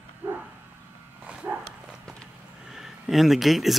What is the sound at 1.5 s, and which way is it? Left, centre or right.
Horse, right.